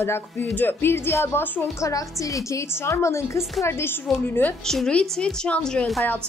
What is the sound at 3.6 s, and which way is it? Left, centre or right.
Speech, left.